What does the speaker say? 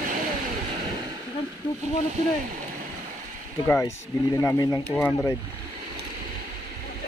Ito guys, binili namin ng 200.